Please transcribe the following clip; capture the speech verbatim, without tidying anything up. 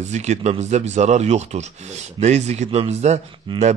Zikretmemizde bir zarar yoktur. Neyi zikretmemizde? Ne.